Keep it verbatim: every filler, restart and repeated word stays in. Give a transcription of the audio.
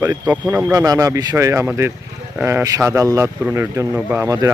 পারি, তখন আমরা নানা বিষয়ে আমাদের স্বাদ আহ্লাদ পূরণের জন্য বা আমাদের।